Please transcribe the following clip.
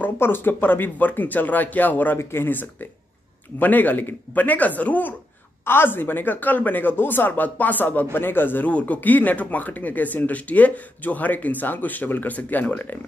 Proper उसके ऊपर अभी वर्किंग चल रहा है, क्या हो रहा है अभी कह नहीं सकते। बनेगा, लेकिन बनेगा जरूर, आज नहीं बनेगा कल बनेगा, 2 साल बाद, 5 साल बाद बनेगा जरूर, क्योंकि नेटवर्क मार्केटिंग एक ऐसी इंडस्ट्री है जो हर एक इंसान को स्टेबल कर सकती है आने वाले टाइम में।